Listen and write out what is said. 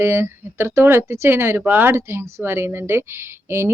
എത്രത്തോളം എത്തിച്ചതിന് ഒരുപാട് thanks പറയുന്നുണ്ട്. ഇനി.